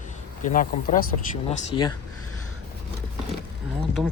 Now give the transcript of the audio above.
Піна компресор, чи в нас є, ну,